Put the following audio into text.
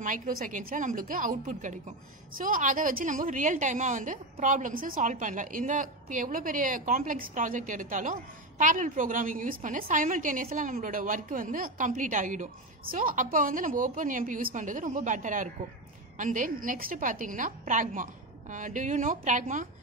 Micro செகண்ட்ஸில் நம்மளுக்கு output கிடைக்கும். ஸோ அதை வச்சு நம்ம ரியல் டைமாக வந்து ப்ராப்ளம்ஸை சால்வ் பண்ணலாம். இந்த எவ்வளோ பெரிய காம்ப்ளெக்ஸ் ப்ராஜெக்ட் எடுத்தாலும் parallel programming use பண்ணி சைமல்டேனியஸாக நம்மளோட ஒர்க் வந்து கம்ப்ளீட் ஆகிடும். ஸோ அப்போ வந்து நம்ம open MP use பண்ணுறது ரொம்ப பெட்டராக இருக்கும். And then next பார்த்தீங்கன்னா Pragma. Do you know Pragma?